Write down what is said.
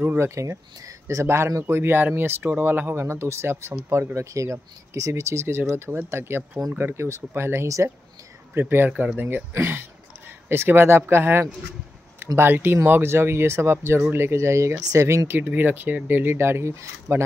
रखेंगे। जैसे बाहर में कोई भी आर्मी स्टोर वाला होगा ना, तो उससे आप संपर्क रखिएगा, किसी भी चीज़ की ज़रूरत होगा ताकि आप फ़ोन करके उसको पहले ही से प्रिपेयर कर देंगे। इसके बाद आपका है बाल्टी, मग, जग, ये सब आप ज़रूर लेके जाइएगा। सेविंग किट भी रखिएगा, डेली दाढ़ी बना।